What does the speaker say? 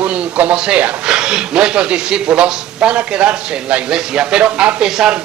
Como sea, nuestros discípulos van a quedarse en la iglesia, pero a pesar